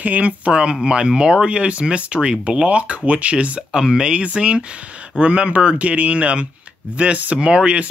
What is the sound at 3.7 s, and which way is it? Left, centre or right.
Speech, centre.